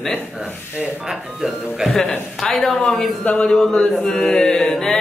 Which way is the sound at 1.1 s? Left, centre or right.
Centre.